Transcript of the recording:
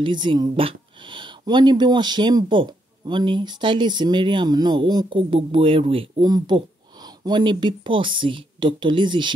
Lizzy ń gbà. Wọ́n ní bí wọ́n ṣe ń bọ̀, wọ́n ní stylist Mariam náà ó ń kó gbogbo ẹrù ẹ̀, ó ń bọ̀. Wọ́n ní bí purse Dr. Lizzy ṣe.